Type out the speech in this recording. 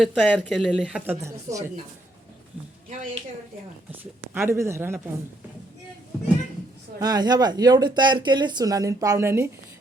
तयार केलेले हातात धरा असे. सोडणार. ठेवा, याच्यावर ठेवा. असे आडवे धरा ना पाहुणे. हा, ह्या बा, एवढे तयार केले सुनानी पाहुण्यांनी.